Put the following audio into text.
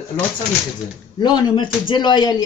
לא צריך את זה. לא, אני אומרת, את זה לא היה לי.